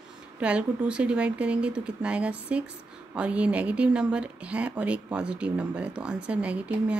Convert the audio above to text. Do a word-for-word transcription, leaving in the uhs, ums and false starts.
Twelve को to से divide करेंगे तो कितना आएगा सिक्स, और ये नेगेटिव नंबर है और एक पॉजिटिव नंबर है, तो आंसर नेगेटिव में।